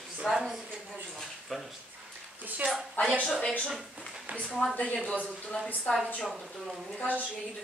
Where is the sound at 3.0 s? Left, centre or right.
Left.